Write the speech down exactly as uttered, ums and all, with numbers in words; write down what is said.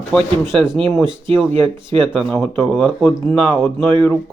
Потім ще зніму стіл, як Свята наготовила. Одна, одною рукою.